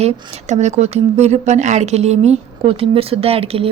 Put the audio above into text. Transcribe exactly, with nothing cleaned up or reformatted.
त्यामध्ये कोथिंबीर पण ॲड केली आहे मी, कोथिंबीरसुद्धा ॲड केली आहे.